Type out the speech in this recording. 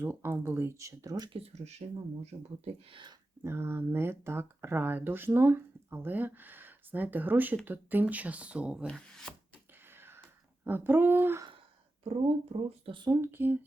Обличчя. Трошки з грошима може бути не так райдужно, але, знаєте, гроші то тимчасове. Про стосунки.